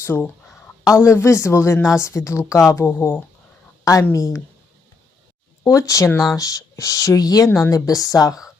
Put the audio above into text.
Але визволи нас від лукавого. Амінь. Отче наш, що є на небесах,